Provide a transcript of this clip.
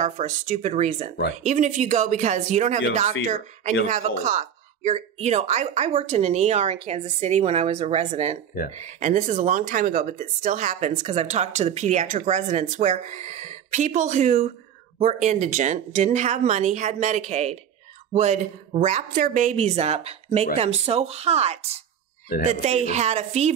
For a stupid reason. Right. Even if you go because you don't have a doctor and you have a cough. You know, I worked in an ER in Kansas City when I was a resident. Yeah. And this is a long time ago, but it still happens because I've talked to the pediatric residents where people who were indigent, didn't have money, had Medicaid, would wrap their babies up, make them so hot that they had a fever.